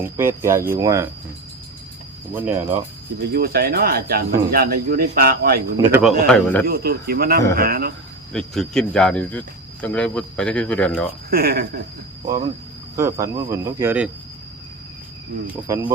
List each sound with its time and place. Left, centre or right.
0.0 s speech: centre
2.3 s speech: centre
3.2 s speech: right
5.7 s speech: centre
6.3 s speech: centre
6.7 s speech: right
8.3 s speech: centre
11.3 s speech: right
13.0 s speech: centre
15.6 s speech: centre